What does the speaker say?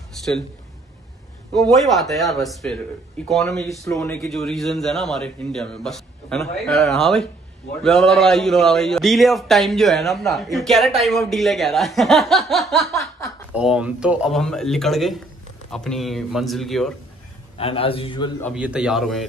Still तो वही बात है यार, बस फिर इकोनॉमी स्लो होने की जो रीजंस है ना हमारे इंडिया में, बस है ना। हाँ भाई, delay of time जो है ना अपना, कह रहा है time of delay कह रहा है। तो अब हम निकल गए अपनी मंजिल की ओर, and as usual अब ये तैयार हुए हैं।